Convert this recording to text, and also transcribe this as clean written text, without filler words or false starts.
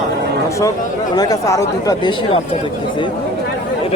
দর্শক, ওনার কাছে আরো দুটা দেশি বাচ্চা দেখতেছি।